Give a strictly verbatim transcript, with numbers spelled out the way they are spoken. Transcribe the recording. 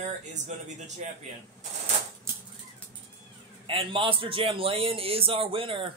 Is going to be the champion. And Monster Jam Layan is our winner.